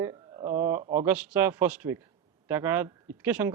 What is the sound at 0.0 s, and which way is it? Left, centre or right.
A man's voice, centre.